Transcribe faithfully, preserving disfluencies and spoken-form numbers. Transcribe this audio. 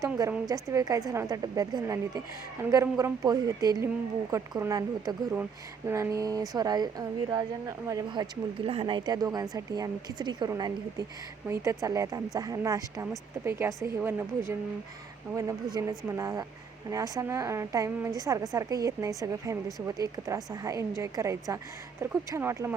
एकदम गरम, जास्त वेळ काय झाला नव्हता, डब्यात घालून आणली होते. आणि गरम गरम पोहे होते, लिंबू कट करून आणलं होतं घरून. आणि स्वराज विराजन माझ्या भावाची मुलगी लहान आहे, त्या दोघांसाठी आम्ही खिचडी करून आणली होती. मग इथं चालला आहे आता आमचा हा नाश्ता मस्तपैकी. असं हे वनभोजन वनभोजनच म्हणा. आणि असा ना टाईम म्हणजे सारखं सारखं येत नाही, सगळं फॅमिलीसोबत एकत्र असा हा एन्जॉय करायचा. तर खूप छान वाटलं मला.